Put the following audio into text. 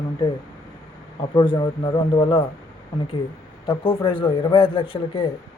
ఉంటే అప్లోడ్ అవుతున్నారు. అందువల్ల మనకి తక్కువ ప్రైస్లో 25 లక్షలకే.